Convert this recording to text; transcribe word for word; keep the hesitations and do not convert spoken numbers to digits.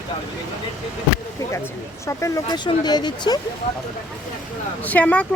ঠিক আছে, শপের লোকেশন দিয়ে দিচ্ছি, শ্যামা।